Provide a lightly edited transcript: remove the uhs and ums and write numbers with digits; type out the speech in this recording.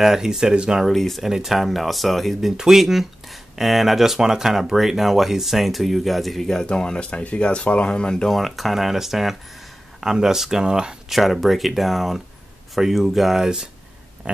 That he said he's going to release anytime now. So he's been tweeting, and I just want to kind of break down what he's saying to you guys if you guys don't understand. If you guys follow him and don't kind of understand, I'm just going to try to break it down for you guys.